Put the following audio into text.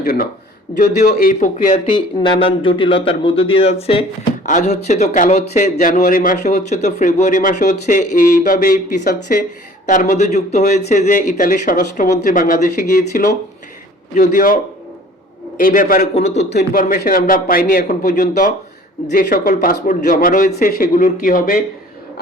জন্য। যদিও এই প্রক্রিয়াটি নানান জটিলতার মধ্য দিয়ে যাচ্ছে, আজ হচ্ছে তো কাল হচ্ছে, জানুয়ারি মাসে হচ্ছে তো ফেব্রুয়ারি মাসে হচ্ছে, এইভাবেই পিছাচ্ছে। তার মধ্যে যুক্ত হয়েছে যে ইতালির স্বরাষ্ট্রমন্ত্রী বাংলাদেশে গিয়েছিল, যদিও এই ব্যাপারে কোনো তথ্য ইনফরমেশন আমরা পাইনি এখন পর্যন্ত। যে সকল পাসপোর্ট জমা রয়েছে সেগুলোর কি হবে।